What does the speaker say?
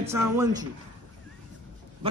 Time, wasn't you?